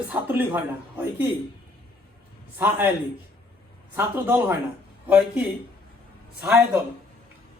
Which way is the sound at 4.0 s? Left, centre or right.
Centre.